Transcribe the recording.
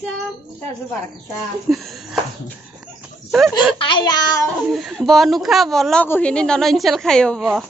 Bo nukha bo logo hini nono insult khayo bo.